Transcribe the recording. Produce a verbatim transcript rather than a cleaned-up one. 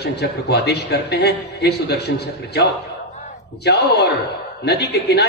चक्र को आदेश करते हैं, हे सुदर्शन चक्र, जाओ जाओ और नदी के किनारे।